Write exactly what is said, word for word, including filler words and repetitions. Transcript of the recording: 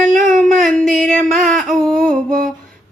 મંદિરમાં ઊભો.